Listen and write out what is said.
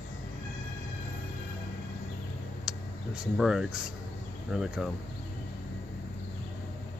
There's some brakes. Here they come.